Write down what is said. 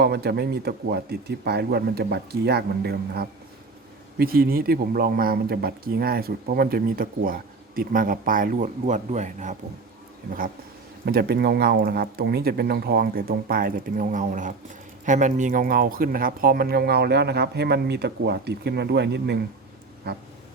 มันจะไม่มีตะกั่วติดที่ปลายลวดมันจะบัดกรียากเหมือนเดิมนะครับ วิธีนี้ที่ผมลองมามันจะบัดกรีง่ายสุด เพราะมันจะมีตะกั่วติดมากับปลายลวดด้วยนะครับ ผมเห็นไหมครับ มันจะเป็นเงาๆนะครับ ตรงนี้จะเป็นทองๆแต่ตรงปลายจะเป็นเงาๆนะครับ ให้มันมีเงาๆขึ้นนะครับ พอมันเงาๆแล้วนะครับ ให้มันมีตะกั่วติดขึ้นมาด้วยนิดนึง ครับ